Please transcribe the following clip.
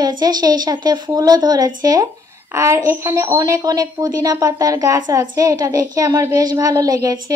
হয়েছে, সেই সাথে ফুলও ধরেছে। আর এখানে অনেক অনেক পুদিনা পাতার গাছ আছে, এটা দেখে আমার বেশ ভালো লেগেছে।